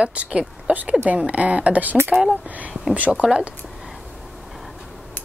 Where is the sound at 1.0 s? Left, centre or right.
Right.